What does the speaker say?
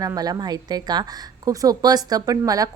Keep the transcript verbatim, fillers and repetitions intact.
मला माहीत आहे का, खूप सोपं असतं, पण मला.